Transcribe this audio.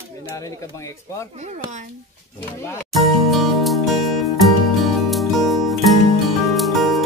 May narinig ka bang export? Meron. Diba?